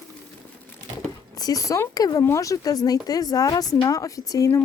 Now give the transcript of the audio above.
Ці сумки ви можете знайти зараз на офіційному.